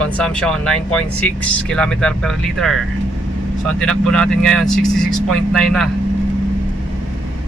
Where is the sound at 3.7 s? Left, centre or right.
Centre.